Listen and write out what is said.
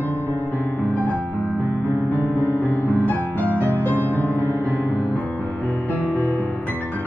(no speech)